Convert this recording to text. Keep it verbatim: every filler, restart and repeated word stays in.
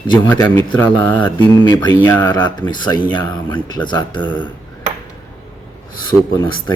जेव्हा त्या मित्राला दिन में भैया रात में सैया म्हटलं जातं, सोपं नसतं.